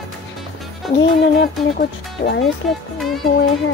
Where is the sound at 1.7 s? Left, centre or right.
Left.